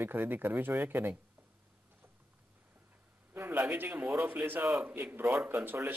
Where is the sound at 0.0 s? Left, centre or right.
Right.